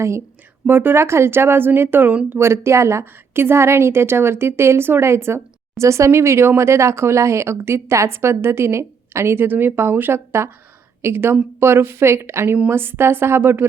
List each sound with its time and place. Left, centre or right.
0.7 s a woman's voice: right